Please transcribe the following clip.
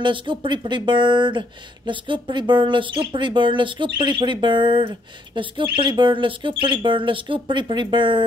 Let's go, pretty, pretty bird. Let's go, pretty bird. Let's go, pretty bird. Let's go, pretty, pretty bird. Let's go, pretty bird. Let's go, pretty bird. Let's go, pretty, pretty bird.